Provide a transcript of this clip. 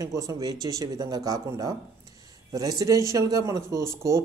కోసం వెయిట్ చేసే విధంగా కాకుండా రెసిడెన్షియల్గా మనకు స్కోప్.